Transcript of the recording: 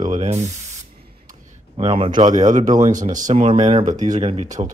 Fill it in. Now I'm going to draw the other buildings in a similar manner, but these are going to be tilted.